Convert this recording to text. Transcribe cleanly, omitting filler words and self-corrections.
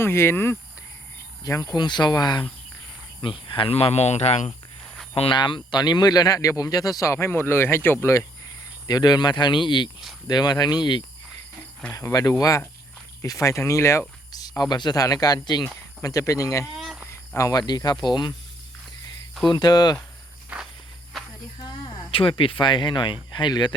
เห็น ยังคงสว่าง นี่หันมามองทาง ห้องน้ำตอนนี้มืดแล้วนะ เดี๋ยวผมจะทดสอบให้หมดเลยให้จบเลย เดี๋ยวเดินมาทางนี้อีก เดินมาทางนี้อีก นะมาดูว่าปิดไฟทางนี้แล้ว เอาแบบสถานการณ์จริง มันจะเป็นยังไง เอาสวัสดีครับผม คุณเธอ สวัสดีค่ะ ช่วยปิดไฟให้หน่อย ให้เหลือแต่